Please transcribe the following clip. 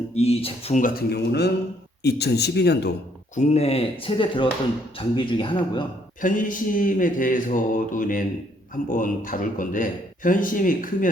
이 제품 같은 경우는 2012년도 국내 세대 들어왔던 장비 중에 하나고요. 편심에 대해서도 한번 다룰 건데, 편심이 크면